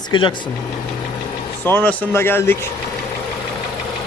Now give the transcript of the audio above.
Sıkacaksın. Sonrasında geldik.